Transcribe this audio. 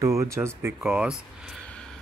2 just because.